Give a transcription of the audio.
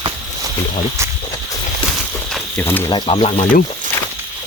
เป็นพอดิ เดี๋ยวคำเดียวไล่ปั๊มลังมาเร็ว